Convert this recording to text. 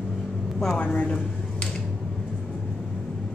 Wow, I'm random.